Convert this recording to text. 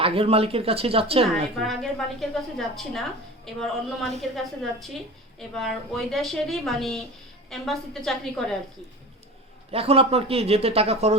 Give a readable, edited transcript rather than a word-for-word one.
আগের মালিকের কাছে যাচ্ছেন নাকি? না, এবার আগের মালিকের কাছে যাচ্ছি না, এবার অন্য মালিকের কাছে যাচ্ছি। এবার ওই দেশেরই মানে এম্বাসিতে চাকরি করে আর কি। এখন আপনার কি যেতে টাকা খরচ?